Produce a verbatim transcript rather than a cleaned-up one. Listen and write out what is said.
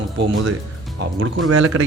போகும்போது அவங்களுக்கும் ஒரு வேலை கிடைக்கும்.